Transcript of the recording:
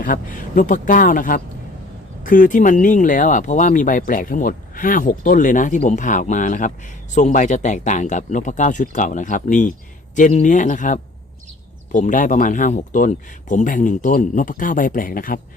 ครับนพเก้านะครับ คือที่มันนิ่งแล้วอ่ะเพราะว่ามีใบแปลกทั้งหมด 5-6 ต้นเลยนะที่ผมผ่าออกมานะครับ ทรงใบจะแตกต่างกับนพเก้าชุดเก่านะครับ นี่เจนเนี้ยนะครับ ผมได้ประมาณ 5-6 ต้น ผมแบ่ง1ต้นนพเก้าใบแปลกนะครับ